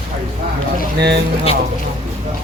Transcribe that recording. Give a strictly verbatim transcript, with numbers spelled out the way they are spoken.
หนึ่งสอง